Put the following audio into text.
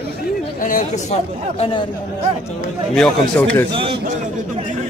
أنا الكسر أنا 135.